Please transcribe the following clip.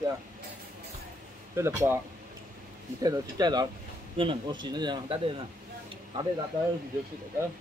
Peb los pom, tej los tsis caij los, yeej meem ua si no, dab dej no, dab dej dab dawb, yuav tsis dawb.